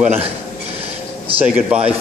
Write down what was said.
I'm going to say goodbye.